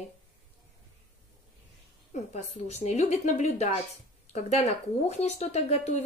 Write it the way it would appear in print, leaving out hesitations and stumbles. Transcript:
Послушный. Любит наблюдать, когда на кухне что-то готовят.